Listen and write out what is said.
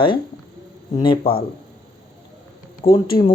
নেপাল। কোনটি?